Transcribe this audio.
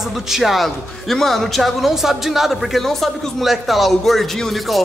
Do Thiago. E, mano, o Thiago não sabe de nada, porque ele não sabe que os moleques tá lá, o Gordinho, o